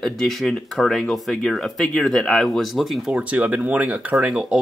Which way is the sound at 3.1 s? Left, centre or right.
Centre.